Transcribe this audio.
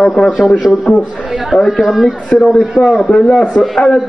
Reconversion des chevaux de course avec un excellent départ de l'As Aladdin.